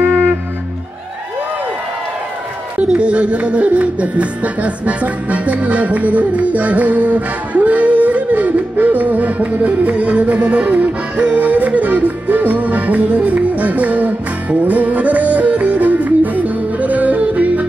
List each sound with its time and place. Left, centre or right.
2.9 s music: right